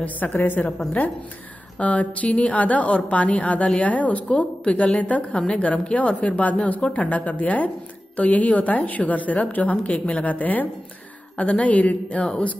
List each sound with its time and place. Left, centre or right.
0.0 s a woman's voice: left
1.8 s a woman's voice: left